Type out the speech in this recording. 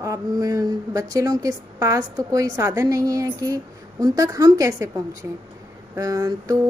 बच्चे लोगों के पास तो कोई साधन नहीं है कि उन तक हम कैसे पहुँचें। तो।